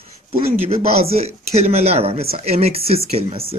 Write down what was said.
Bunun gibi bazı kelimeler var. Mesela emeksiz kelimesi.